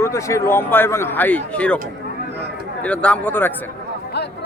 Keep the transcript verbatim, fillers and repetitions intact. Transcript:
তো সেই লম্বা এবং হাই সেই রকম। এটার দাম কত রাখছেন?